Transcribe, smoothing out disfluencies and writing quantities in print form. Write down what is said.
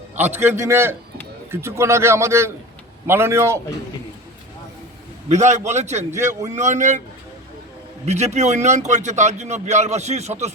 আজকের দিনে কিছুক্ষণ আগে আমাদের মাননীয় বিধায়ক বলেছেন যে উন্নয়নের বিজেপি উন্নয়ন করেছে, তার জন্য বিহারবাসী।